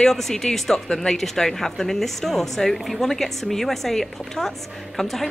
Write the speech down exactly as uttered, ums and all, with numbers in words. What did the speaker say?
They obviously do stock them, they just don't have them in this store. So if you want to get some U S A Pop-Tarts, come to Home.